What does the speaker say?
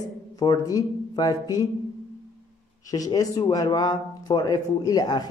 4D، 5P، 6S و هەروەها 4F و إلى آخره.